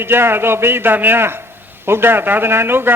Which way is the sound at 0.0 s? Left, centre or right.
Right.